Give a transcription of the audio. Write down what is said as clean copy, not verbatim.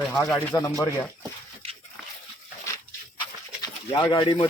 हा गाडीचा नंबर घ्या. या गाडीमध्ये.